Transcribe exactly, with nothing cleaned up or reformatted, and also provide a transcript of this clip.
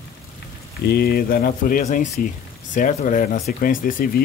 E da natureza em si, certo, galera? Na sequência desse vídeo.